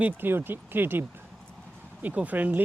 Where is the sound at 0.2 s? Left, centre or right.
Right.